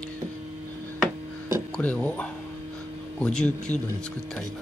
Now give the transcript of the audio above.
これを59度に作ってあります。